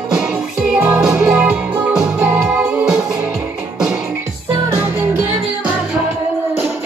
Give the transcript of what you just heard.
See how the black moon fades. Soon I can give you my heart.